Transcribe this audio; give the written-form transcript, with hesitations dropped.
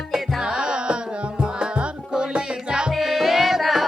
দাগ আমার কলিজাতে।